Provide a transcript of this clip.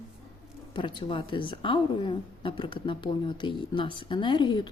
Працювати з аурою, наприклад, наповнювати нас енергією.